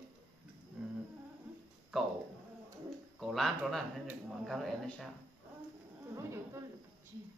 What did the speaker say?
10 lab rau na, kuv mam nkag lub app nej saib.